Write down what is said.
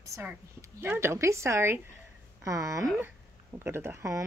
Sorry. Yeah. No, don't be sorry. We'll go to the home.